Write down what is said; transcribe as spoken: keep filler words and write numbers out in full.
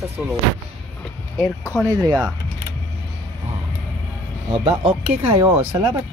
Sa sulod. Aircon diri ah. Oh. Oh, ba okay kayo. Salamat.